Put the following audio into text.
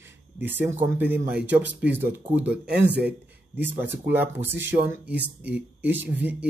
The same company, myjobspace.co.nz. This particular position is a HVAC.